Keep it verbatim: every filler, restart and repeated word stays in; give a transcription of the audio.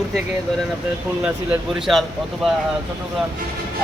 থেকে ধরেন আপনার খুলনা, সিলেট, বরিশাল অথবা চট্টগ্রাম।